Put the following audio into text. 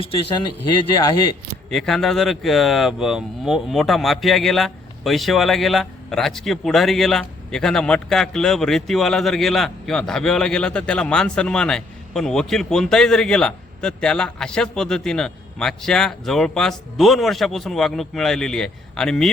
Station हे जे आहे, एखादा जर मोठा माफिया गेला, पैसेवाला गेला, राजकीय पुढारी गेला, एखादा मटका क्लब रेतीवाला जर गेला किंवा धाबेवाला गेला तर त्याला मान सन्मान आहे. पण वकील कोणताही जरी गेला तर त्याला अशाच पद्धतीनं मागच्या जवळपास 2 वर्षापासून वागणूक मिळालेली आहे. आणि मी